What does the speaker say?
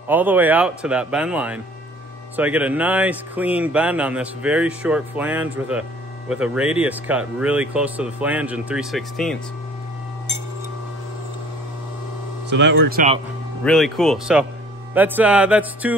All the way out to that bend line. So I get a nice clean bend on this very short flange with a radius cut really close to the flange in 3/16. So that works out really cool. So that's two.